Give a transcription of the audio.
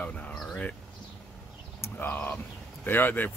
Now, all right. They